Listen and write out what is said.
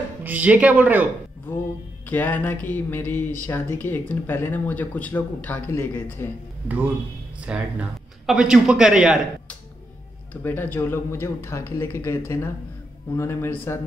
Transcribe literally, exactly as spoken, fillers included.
ये क्या बोल रहे हो? वो क्या है ना कि मेरी शादी के एक दिन पहले ना मुझे कुछ लोग उठा के ले गए थे। डूड सैड ना। अबे चुप कर यार। तो बेटा जो लोग मुझे उठा के लेके गए थे ना, उन्होंने मेरे साथ।